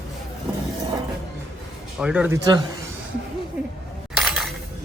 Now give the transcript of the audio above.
Order दी, चल.